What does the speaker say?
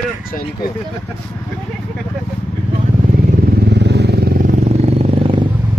Saan ko?